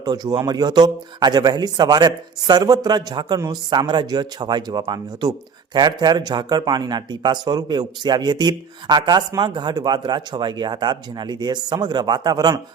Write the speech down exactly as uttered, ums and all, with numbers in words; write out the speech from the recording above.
જોવા મળ્યો હતો. આજે વહેલી સવારે સર્વત્ર ઝાકળનું સામ્રાજ્ય છવાઈ જવા પામ્યું હતું. ઠેર ઠેર ઝાકળ પાણીના ટીપા સ્વરૂપે ઉપસી આવી હતી. આકાશમાં ગાઢ વાદળા છવાઈ ગયા હતા, જેના લીધે સમગ્ર વાતાવરણ.